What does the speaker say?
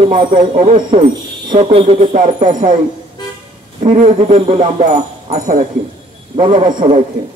মহোদয় অবশ্যই সকলকে তার পেশায় ফিরিয়ে দিবেন বলে আমরা আশা রাখি। ধন্যবাদ সবাইকে।